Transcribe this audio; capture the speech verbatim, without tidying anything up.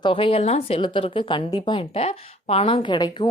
தொகையெல்லாம் செலுத்துறதுக்கு கண்டிப்பாக என்கிட்ட பணம் கிடைக்கும்.